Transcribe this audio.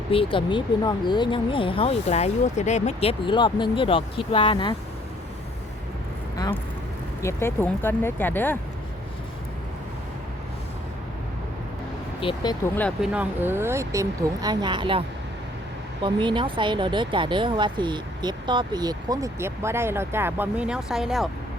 ปีก็มีพี่น้องเอ๋ยยังมีให้เฮาอีกหลายอยู่ สิได้มาเก็บอีกรอบหนึ่งอยู่ดอกคิดว่านะ เอา เก็บใส่ถุงก่อนเด้อจ้ะเด้อ เก็บใส่ถุงแล้วพี่น้องเอ๋ยเต็มถุงอาญะแล้ว บ่มีแนวใส่แล้วเด้อจ้ะเด้อว่าสิเก็บต่อไปอีกคงสิเก็บบ่ได้แล้วจ้าบ่มีแนวใส่แล้ว